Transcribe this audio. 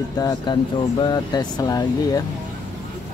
Kita akan coba tes lagi ya.